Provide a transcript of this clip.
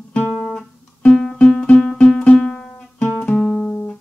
(no speech)